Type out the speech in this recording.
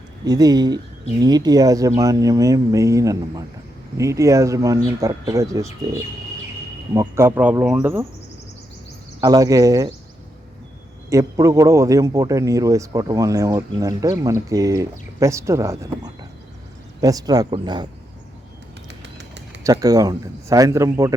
ఇది నీటి యాజమాన్యమే మెయిన్ అన్నమాట. నీటి యాజమాన్యం కరెక్ట్గా చేస్తే మొక్క ప్రాబ్లం ఉండదు. అలాగే ఎప్పుడు కూడా ఉదయం పూటే నీరు వేసుకోవటం వల్ల ఏమవుతుందంటే మనకి పెస్ట్ రాదనమాట. పెస్ట్ రాకుండా చక్కగా ఉంటుంది. సాయంత్రం పూట.